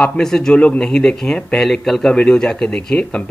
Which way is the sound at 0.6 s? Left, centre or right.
Centre.